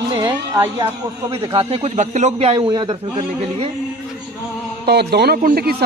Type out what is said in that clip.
है, आइए आपको उसको भी दिखाते हैं। कुछ भक्त लोग भी आए हुए हैं दर्शन करने के लिए। तो दोनों कुंड की।